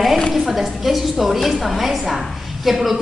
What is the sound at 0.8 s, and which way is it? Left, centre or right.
Speech, centre.